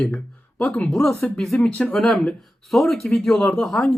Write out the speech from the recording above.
Geliyor. Bakın, burası bizim için önemli. Sonraki videolarda hangi